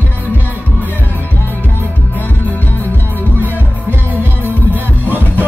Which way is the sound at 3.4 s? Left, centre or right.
Right.